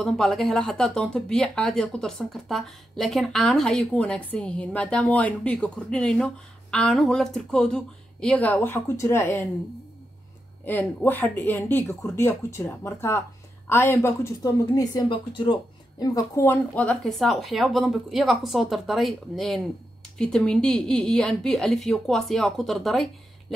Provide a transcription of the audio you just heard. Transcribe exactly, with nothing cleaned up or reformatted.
Badan baa laga helaa. Haddaad doonto biyo caadi aad ku darsan kartaa, laakiin caanaha ayay ku wanaagsan yihiin, maadaama aynu dhiigga kordhinayno. Caanuhu laftirkoodu iyaga waxaa ku jira waxa dhiigga kordhiya ku jira. Marka iron baa ku jirto, magnesium baa ku jiro. Iminka kuwan waad arkaysaa, waxyaabo badan bay iyagaa kusoo dardaray, vitamin D, E iyo n B alif iyo kuwaas iyagaa ku dardaray.